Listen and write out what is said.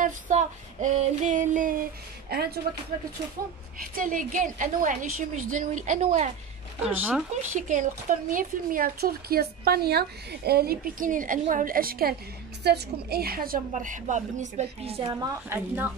نافسه. Les هانتوما كيف ما كتشوفوا حتى les gaines أنواع، les chemises de nuit الأنواع، كلشي كلشي كاين. القطن 100% تركيا، اسبانيا، les bikinis الأنواع والاشكال. خصاتكم اي حاجة مرحبا. بالنسبة للبيجامه عندنا.